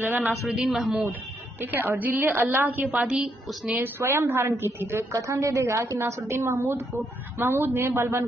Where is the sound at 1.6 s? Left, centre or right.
Right.